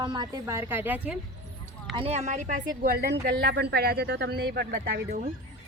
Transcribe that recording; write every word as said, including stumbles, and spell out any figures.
માટે બહાર કાઢ્યા છે અને અમારી પાસે ગોલ્ડન ગલ્લા પણ પડ્યા છે, તો તમને એ પણ બતાવી દઉં હું.